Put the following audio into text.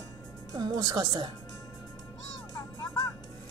もしかして。いいんだってば。